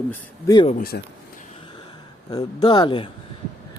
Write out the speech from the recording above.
Дивимося. Далі.